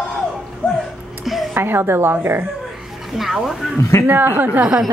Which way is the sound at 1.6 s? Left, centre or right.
Right.